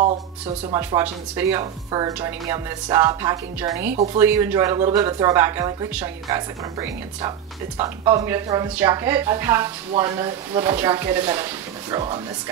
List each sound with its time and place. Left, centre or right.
0.7 s speech: centre
3.9 s speech: right
4.2 s speech: centre